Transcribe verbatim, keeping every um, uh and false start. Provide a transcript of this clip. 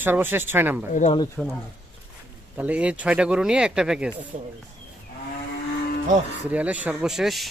সর্বশেষ ছয় নাম্বার। এটা হলো ছয় নম্বর। তাহলে এই ছয়টা গরু নিয়ে একটা প্যাকেজ। হ্যাঁ। সিরিয়ালের সর্বশেষ।